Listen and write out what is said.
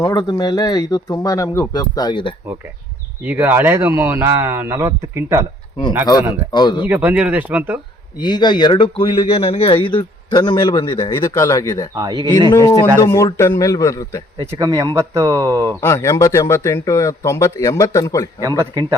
ನೋಡಿದ ಮೇಲೆ ಇದು ತುಂಬಾ ನಮ್ಗೆ ಉಪಯುಕ್ತ ಆಗಿದೆ. ಓಕೆ, ಈಗ ಹಳೇದು 40 ಕ್ವಿಂಟಾಲ್ 4 ಟನ್ ಅಂದ್ರೆ. ಹೌದು. ಈಗ ಬಂದಿರೋದು ಎಷ್ಟು ಬಂತು? ಈಗ ಎರಡು ಕುಯ್ಲಿಗೆ ನನಗೆ 5 ಟನ್ ಮೇಲೆ ಬಂದಿದೆ, 5 ಕಾಲ ಆಗಿದೆ. ಈಗ ಇನ್ನು ಒಂದು 3 ಟನ್ ಮೇಲೆ ಬರುತ್ತೆ. ಹೆಚ್ಚು ಕಮ್ಮಿ 80. 80, 88, 90, 80 ಅನ್ಕೊಳ್ಳಿ. 80 ಕ್ವಿಂಟಾಲ್.